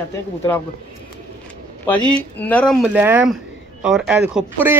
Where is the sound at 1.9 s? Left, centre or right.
Centre.